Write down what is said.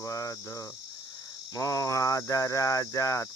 Moha daraja.